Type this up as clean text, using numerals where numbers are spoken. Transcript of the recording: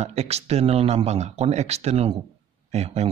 External number ga, ko na external qo. Io,